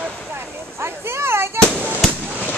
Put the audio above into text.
I did. I got.